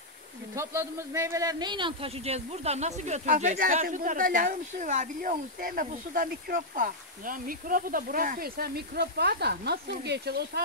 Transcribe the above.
Topladığımız meyveler neyle taşıyacağız? Buradan nasıl götüreceğiz? Karşı Affedersin, bunda taraftan. lağım suyu var biliyor musunuz değil mi? Bu suda mikrop var. Ya mikrobu da bırakıyor. Sen mikrop var da nasıl geçeceğiz? O.